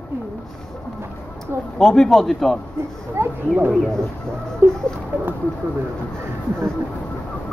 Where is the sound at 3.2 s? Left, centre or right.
Right.